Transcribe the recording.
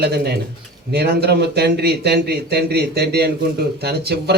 లేదండి. ఆయన నిరంతరము తండ్రి తండ్రి తండ్రి తండ్రి అనుకుంటూ తన చివరి.